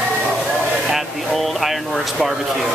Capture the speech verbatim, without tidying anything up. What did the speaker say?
At the Old Ironworks Barbecue.